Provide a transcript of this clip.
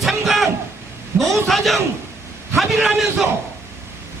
참가한 노사정 합의를 하면서.